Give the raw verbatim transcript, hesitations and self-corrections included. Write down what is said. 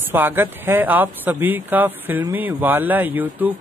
स्वागत है आप सभी का फिल्मी वाला यूट्यूब।